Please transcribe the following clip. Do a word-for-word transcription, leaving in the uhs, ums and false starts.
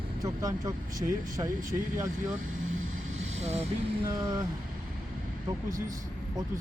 Çoktan çok şiir, şiir, şiir yazıyor. bin dokuz yüz otuz.